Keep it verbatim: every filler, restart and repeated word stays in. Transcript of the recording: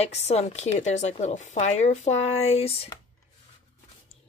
Like some cute, there's like little fireflies.